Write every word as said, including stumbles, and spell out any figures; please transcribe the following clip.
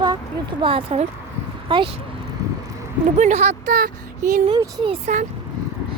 YouTube'a atarım. Ay. Bugün hatta yirmi üç Nisan.